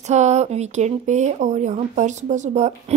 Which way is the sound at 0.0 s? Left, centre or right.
Right.